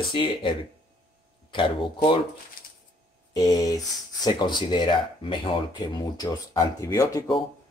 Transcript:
Sí, el carbocol se considera mejor que muchos antibióticos.